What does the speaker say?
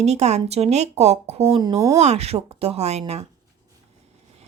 কাঞ্চনে কখনো আসক্ত হয় না।